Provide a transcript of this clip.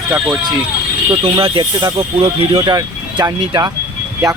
চেষ্টা করছি। তো তোমরা দেখতে থাকো পুরো ভিডিওটার জার্নিটা।